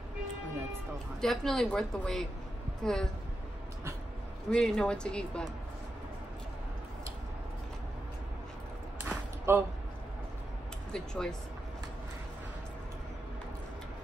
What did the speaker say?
Oh yeah, it's still hot. Definitely worth the wait, because we didn't know what to eat, but Oh, good choice.